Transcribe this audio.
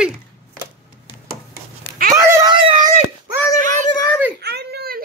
Barbie, Barbie, Barbie! Barbie, Barbie, Barbie! I'm the one.